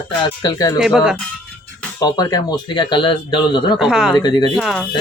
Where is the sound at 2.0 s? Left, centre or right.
Centre.